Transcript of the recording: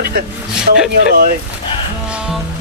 Sao bao nhiêu rồi?